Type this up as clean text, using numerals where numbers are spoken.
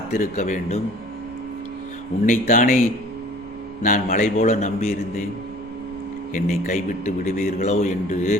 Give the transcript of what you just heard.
காத்திருக்க வேண்டும்? உன்னைத்தானே நான் மலை போல நம்பியிருந்தேன். என்னை கைவிட்டு விடுவீர்களோ என்று.